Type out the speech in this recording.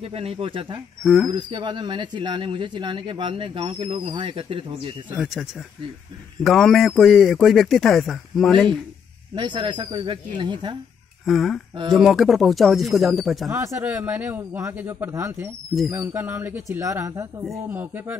पे नहीं पहुंचा था। हाँ। और उसके बाद में मुझे चिल्लाने के बाद में गांव के लोग वहां एकत्रित हो गए थे सर। अच्छा। गांव में कोई व्यक्ति था ऐसा माने? नहीं सर, ऐसा कोई व्यक्ति नहीं था। हाँ, जो मौके पर पहुंचा हो, जिसको जानते पहचानते। हाँ सर, मैंने वहाँ के जो प्रधान थे, मैं उनका नाम लेके चिल्ला रहा था, तो वो मौके पर।